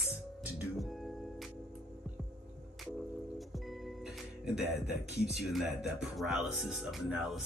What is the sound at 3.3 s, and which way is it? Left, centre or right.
Music, centre.